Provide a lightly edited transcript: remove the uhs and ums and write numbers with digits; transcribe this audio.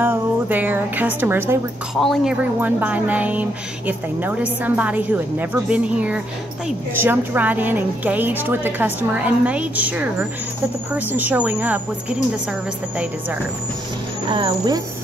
Their customers. They were calling everyone by name. If they noticed somebody who had never been here, they jumped right in, engaged with the customer, and made sure that the person showing up was getting the service that they deserved. With